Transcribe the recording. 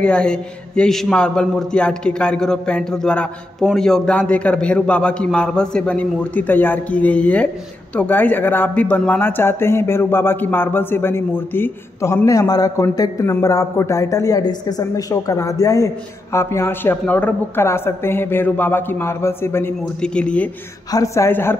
गया है। ये इस मार्बल मूर्ति आर्ट के कारीगरों पेंटर द्वारा पूर्ण योगदान देकर भैरू बाबा की मार्बल से बनी मूर्ति तैयार की गई है। तो गाइज अगर आप भी बनवाना चाहते हैं भैरू बाबा की मार्बल से बनी मूर्ति तो हमने हमारा कॉन्टैक्ट नंबर आपको टाइटल या डिस्क्रिप्शन में शो करा दिया है। आप यहां से अपना ऑर्डर बुक करा सकते हैं भैरू बाबा की मार्बल से बनी मूर्ति के लिए। हर साइज हर।